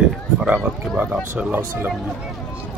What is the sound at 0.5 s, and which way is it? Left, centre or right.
Speech, right.